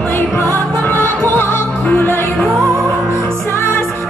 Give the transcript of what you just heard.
May papangako ang kulay rosas.